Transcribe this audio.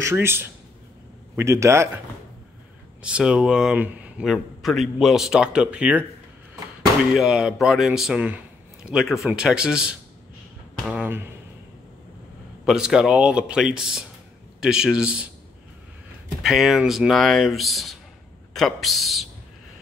Groceries. We did that. So we're pretty well stocked up here. We brought in some liquor from Texas. But it's got all the plates, dishes, pans, knives, cups.